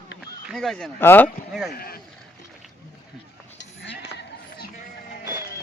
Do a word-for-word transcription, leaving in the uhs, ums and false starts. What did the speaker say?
निघायचे ना. हा. निघायचे.